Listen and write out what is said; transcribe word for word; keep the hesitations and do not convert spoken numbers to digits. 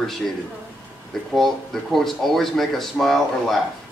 Appreciated. The quote, the quotes always make us smile or laugh.